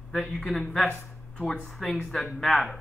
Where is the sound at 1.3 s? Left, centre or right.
Centre.